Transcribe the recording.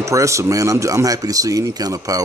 Impressive, man. I'm happy to see any kind of power.